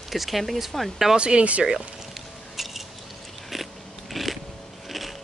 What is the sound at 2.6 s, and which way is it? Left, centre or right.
Squish, centre.